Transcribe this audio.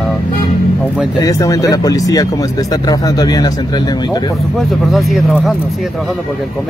A un buen En este momento la policía, ¿cómo está? ¿Está trabajando todavía en la central de monitoreo? No, por supuesto, el personal sigue trabajando porque el comercio.